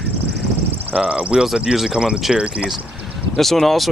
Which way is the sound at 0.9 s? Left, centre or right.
Right.